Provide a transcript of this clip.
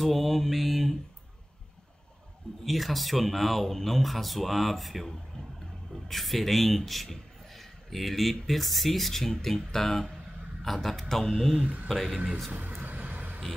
O homem irracional, não razoável, diferente, ele persiste em tentar adaptar o mundo para ele mesmo.